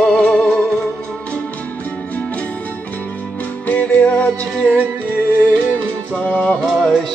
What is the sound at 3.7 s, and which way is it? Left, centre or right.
Music, left.